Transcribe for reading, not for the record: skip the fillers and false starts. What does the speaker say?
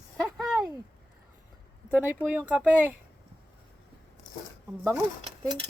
Hi! Ito na po yung kape. Ang bango. Thank